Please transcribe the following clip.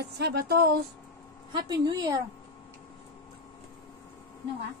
Let's have a toast. Happy New Year. No, ha?